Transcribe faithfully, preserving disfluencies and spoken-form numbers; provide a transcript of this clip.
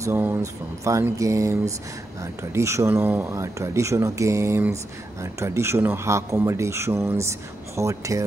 Zones, from fun games, uh, traditional uh, traditional games, uh, traditional accommodations, hotels.